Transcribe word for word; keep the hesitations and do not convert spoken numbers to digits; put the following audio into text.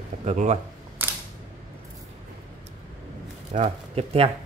Cứng luôn. Rồi, tiếp theo.